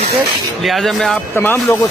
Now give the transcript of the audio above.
से। लिहाजा मैं आप तमाम लोगों।